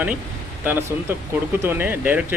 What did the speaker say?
కానీ తన సొంత కొడుకుతోనే డైరెక్ట్.